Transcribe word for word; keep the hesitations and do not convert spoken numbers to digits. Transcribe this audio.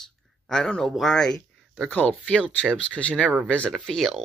I don't know why they're called field trips, 'cause you never visit a field.